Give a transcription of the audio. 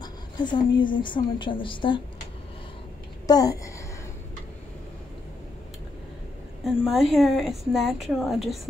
because I'm using so much other stuff. But, and my hair is natural. I just